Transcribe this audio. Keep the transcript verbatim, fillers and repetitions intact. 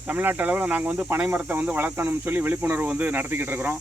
தமிழ்நாட்டு அளவில் நாங்கள் வந்து பனை மரத்தை வந்து வளர்க்கணும்னு சொல்லி விழிப்புணர்வு வந்து நடத்திக்கிட்டு இருக்கிறோம்.